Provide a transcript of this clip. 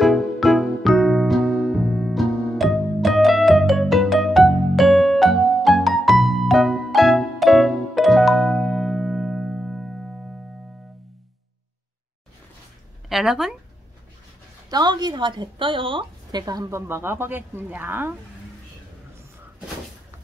여러분, 떡이 다 됐어요. 제가 한번 먹어보겠습니다.